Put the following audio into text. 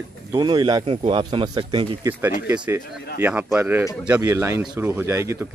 दोनों इलाकों को आप समझ सकते हैं कि किस तरीके से यहाँ पर जब ये लाइन शुरू हो जाएगी तो।